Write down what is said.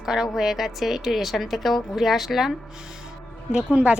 করাও হয়ে গেছে, একটু রেশন থেকেও ঘুরে আসলাম। দেখুন।